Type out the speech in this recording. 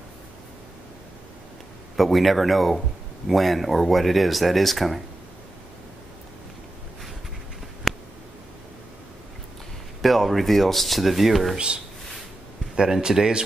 But we never know when or what it is that is coming. Bill reveals to the viewers that in today's